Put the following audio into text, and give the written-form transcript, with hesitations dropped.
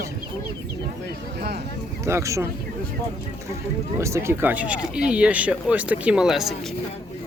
Так що ось такі качечки. І є ще ось такі малесенькі.